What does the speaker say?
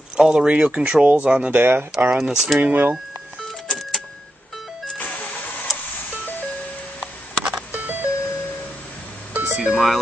All the radio controls on the dash are on the steering wheel. You see the mileage.